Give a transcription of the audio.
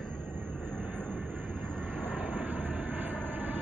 (no speech)